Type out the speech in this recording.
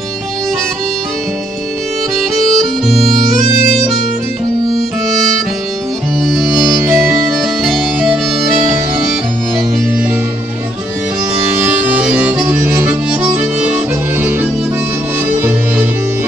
(no speech)